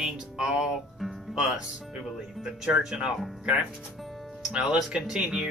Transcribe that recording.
Means all us who believe, the church and all, okay? Now let's continue.